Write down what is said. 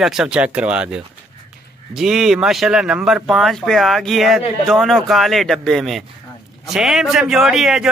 सब चेक करवा दो जी। माशाल्लाह नंबर 5 पे आ गई है, दोनों काले डब्बे में, सेम सेम जोड़ी है जो।